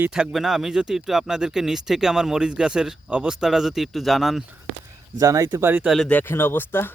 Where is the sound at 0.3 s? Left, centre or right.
Centre.